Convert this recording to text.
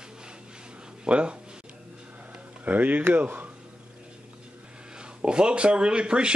Well, there you go. Well, folks, I really appreciate